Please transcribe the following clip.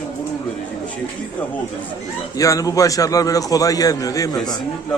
Gurur verici bir şey. İlk defa oldu bizde zaten. Yani bu başarılar böyle kolay gelmiyor, değil mi efendim? Kesinlikle.